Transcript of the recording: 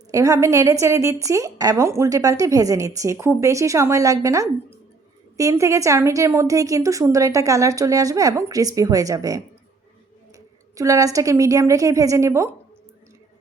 এভাবে নেড়ে চেড়ে দিচ্ছি এবং উল্টে পাল্টে ভেজে নিচ্ছি। খুব বেশি সময় লাগবে না, 3 থেকে 4 মিনিটের মধ্যেই কিন্তু সুন্দর একটা কালার চলে আসবে এবং ক্রিস্পি হয়ে যাবে। চুলার আঁচটাকে মিডিয়াম রেখেই ভেজে নেব।